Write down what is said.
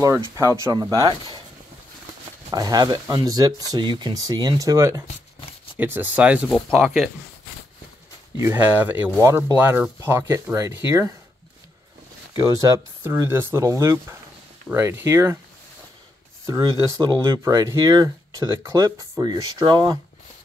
Large pouch on the back. I have it unzipped so you can see into it. It's a sizable pocket. You have a water bladder pocket right here. Goes up through this little loop right here, through this little loop right here to the clip for your straw.